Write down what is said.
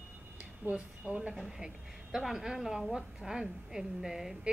بص، هقول لك على حاجة. طبعا أنا لو عوضت عن ال.